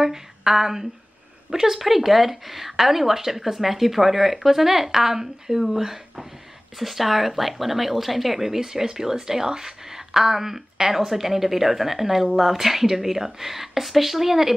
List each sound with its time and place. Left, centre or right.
0.0 s speech: centre
6.8 s speech: centre